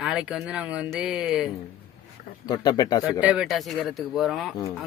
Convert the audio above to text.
நாளைக்கு வந்து நாங்கள் வந்து தொட்டபெட்டா சிகரத்துக்கு போகிறோம்.